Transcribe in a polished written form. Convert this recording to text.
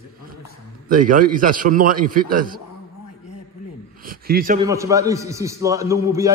There you go. That's from 1950. Oh, right, yeah, brilliant. Can you tell me much about this? Is this like a normal BA?